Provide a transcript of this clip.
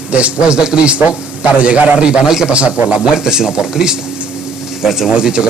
Después de Cristo, para llegar arriba no hay que pasar por la muerte, sino por Cristo. Por eso hemos dicho que